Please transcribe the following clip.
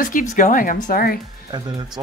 Just keeps going, I'm sorry. And then it's